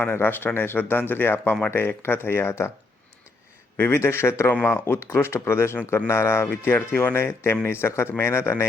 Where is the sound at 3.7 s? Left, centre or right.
Left.